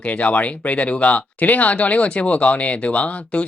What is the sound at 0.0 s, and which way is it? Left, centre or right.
Speech, left.